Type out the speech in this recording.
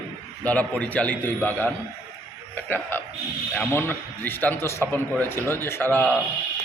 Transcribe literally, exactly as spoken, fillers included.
দ্বারা পরিচালিত এই বাগান একটা এমন দৃষ্টান্ত স্থাপন করেছিল যে সারা।